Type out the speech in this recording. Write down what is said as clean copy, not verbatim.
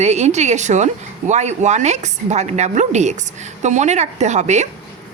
Integration Y one x ভাগ W dx. তো মনে রাখতে হবে।